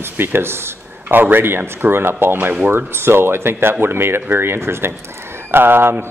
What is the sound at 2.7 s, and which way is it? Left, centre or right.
A man's voice, right.